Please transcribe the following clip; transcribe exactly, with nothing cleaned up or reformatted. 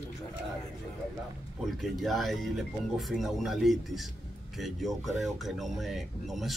Porque ya ahí le pongo fin a una litis que yo creo que no me, no me.